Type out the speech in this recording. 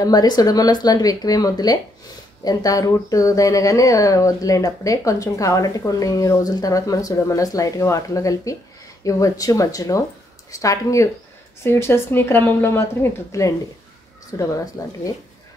మరి సుడోమోనాస్ లాంటివి ఎక్కువేం వద్దులే, ఎంత రూట్ దైనా కానీ వద్దులేండి. అప్పుడే కొంచెం కావాలంటే కొన్ని రోజుల తర్వాత మనం సుడోమోనాస్ లైట్గా వాటర్లో కలిపి ఇవ్వచ్చు మధ్యలో. స్టార్టింగ్ సీడ్స్ వేసుకునే క్రమంలో మాత్రం ఇది వద్దులేండి సుడోమోనాస్ లాంటివి.